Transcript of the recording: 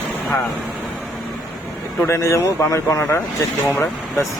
হ্যাঁ, একটু ডাইনে যাবো, বামের কর্নারটা চেক দিব আমরা, ব্যাস।